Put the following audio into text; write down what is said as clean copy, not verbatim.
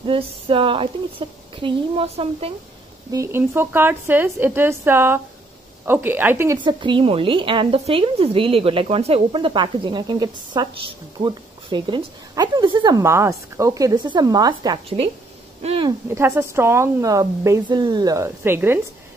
This, I think it's a cream or something. The info card says it is, okay, I think it's a cream only, and the fragrance is really good. Like once I open the packaging, I can get such good fragrance. I think this is a mask. Okay, this is a mask actually. It has a strong basil fragrance.